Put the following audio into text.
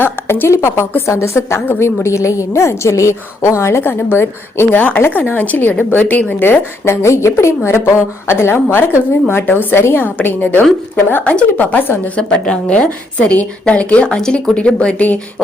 அஞ்சலி பாப்பாவுக்கு சந்தோஷம் தாங்கவே முடியல. என்ன அஞ்சலி, உன் அழகான எங்க அழகான அஞ்சலியோட பர்த்டே வந்து நாங்க எப்படி மறப்போம், அதெல்லாம் மறக்கவே மாட்டோம் சரியா அப்படின்னதும் நம்ம அஞ்சலி பாப்பா சந்தோஷப்படுறாங்க. சரி, நாளைக்கு அஞ்சலி கூட்டிட்டு பர்த்டே,